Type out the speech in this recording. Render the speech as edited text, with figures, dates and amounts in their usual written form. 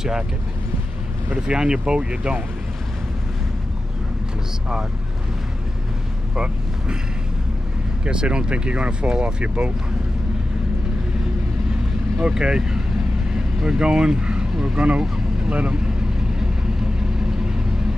Jacket. But if you're on your boat, you don't. It's odd. But guess they don't think you're going to fall off your boat. Okay, we're going. We're going to let them.